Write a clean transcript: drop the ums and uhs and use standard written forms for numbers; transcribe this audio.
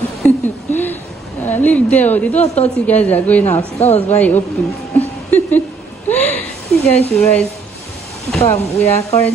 Leave there. The door thought you guys are going out. That was why it opened. You guys should rest. Fam, we are currently.